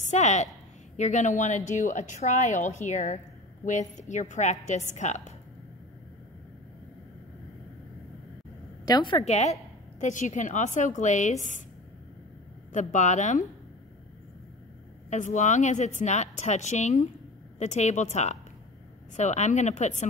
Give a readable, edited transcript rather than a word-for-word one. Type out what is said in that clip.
Set, you're going to want to do a trial here with your practice cup. Don't forget that you can also glaze the bottom as long as it's not touching the tabletop. So I'm going to put some